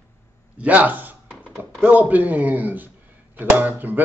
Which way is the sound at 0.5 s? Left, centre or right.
Right.